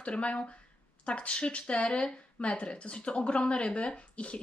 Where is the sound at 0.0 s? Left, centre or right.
Left.